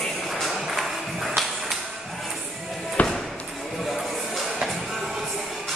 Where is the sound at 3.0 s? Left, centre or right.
Left.